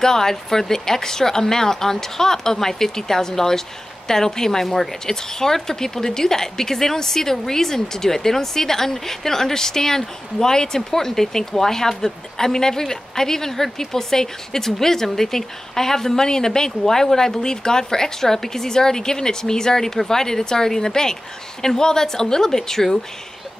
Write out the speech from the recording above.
God for the extra amount on top of my $50,000 that'll pay my mortgage. It's hard for people to do that because they don't see the reason to do it. They don't see they don't understand why it's important. They think, well, I have the, I mean, I've even heard people say it's wisdom. They think, I have the money in the bank. Why would I believe God for extra? Because he's already given it to me. He's already provided. It's already in the bank. And while that's a little bit true,